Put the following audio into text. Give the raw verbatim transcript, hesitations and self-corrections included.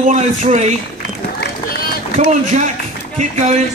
one oh three. Come on, Jack, keep going.